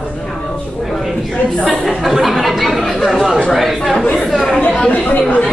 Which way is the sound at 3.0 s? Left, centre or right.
Centre.